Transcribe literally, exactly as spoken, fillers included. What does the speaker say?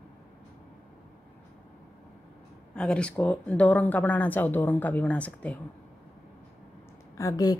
अगर इसको दो रंग का बनाना चाहो दो रंग का भी बना सकते हो। आगे।